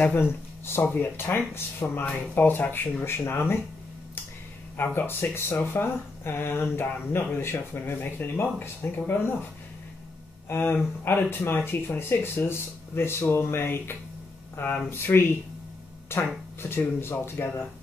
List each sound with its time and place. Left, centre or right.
0.2 s speech: left
4.7 s speech: left
10.5 s speech: left
11.2 s speech: left